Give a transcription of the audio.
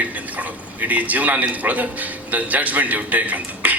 ನಿಂತ್ಕೊಳ್ಳೋದು, ಇಡೀ ಜೀವನ ನಿಂತ್ಕೊಳ್ಳೋದು, the judgment you take ಅಂತ.